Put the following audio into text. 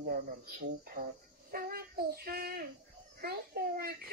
ว่านันโชคครับ สวัสดีค่ะ ข้อยชื่อว่า